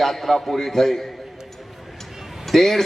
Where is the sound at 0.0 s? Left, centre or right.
Centre.